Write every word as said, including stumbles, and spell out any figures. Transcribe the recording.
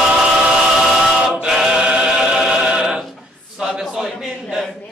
Slaven soy millet.